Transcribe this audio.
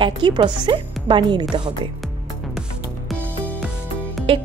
একই প্রসেসে বানিয়ে নিতে হবে।